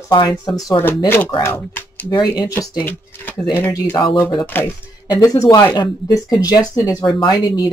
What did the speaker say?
Find some sort of middle ground. Very interesting, because the energy is all over the place. And this is why this congestion is reminding me.